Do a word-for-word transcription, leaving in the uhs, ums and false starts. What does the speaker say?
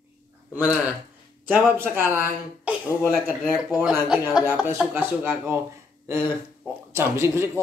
Mana? Jawab sekarang. Kamu boleh ke depo nanti ngambil apa suka-suka kau. Eh, oh, jangan bising-bising.